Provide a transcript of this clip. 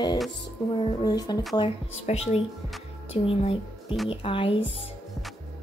Were really fun to color, especially doing like the eyes.